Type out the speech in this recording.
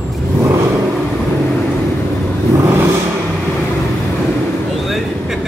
Jose.